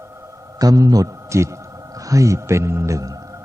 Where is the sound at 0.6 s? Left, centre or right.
Right.